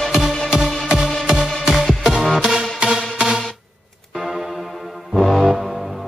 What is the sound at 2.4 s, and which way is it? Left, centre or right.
Music, centre.